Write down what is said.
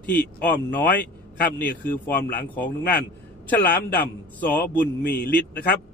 ที่อ้อมน้อยครับนี่คือฟอร์มหลังของทางด้านฉลามดำส.บุญมีฤทธิ์นะครับ